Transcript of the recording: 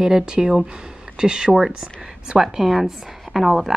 To just shorts, sweatpants, and all of that.